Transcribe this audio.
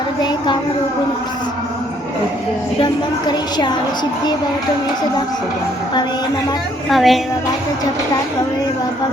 ವರದೆ ಕಾಮರೂಪಿಣಿ. ಬ್ರಹ್ಮಂ ಕರಿಷ್ಯಾಮಿ ಸಿದ್ಧಿ ಭವತು ಮೇ ಸದಾ. ಭವೇ ಮಮ ಭವೇವ ಮಾತಾ ಚ ಪಿತಾ ತ್ವಮೇವ.